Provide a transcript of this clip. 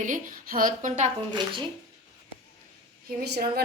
हळद पण टाकून घ्यायची. हे मिश्रण.